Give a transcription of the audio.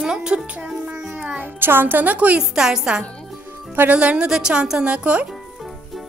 Tut. Çantana koy istersen. Paralarını da çantana koy.